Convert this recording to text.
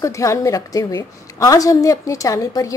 को ध्यान में रखते हुए आज हमने अपने चैनल पर ये।